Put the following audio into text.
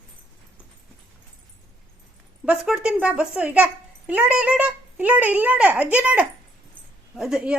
Bus ಕೊಡ್ತೀನಿ ಬಾ, bus ಈಗ. ಇಲ್ಲೋಡು, ಇಲ್ಲೋಡು, ಇಲ್ಲೋಡು, ಇಲ್ಲೋಡು, ಅಜ್ಜಿ ನೋಡು ಅದು.